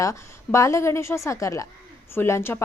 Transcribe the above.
बालगणेशा साकारला. फुलांच्या.